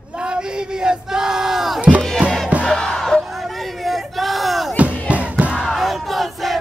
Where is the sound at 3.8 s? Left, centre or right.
Centre.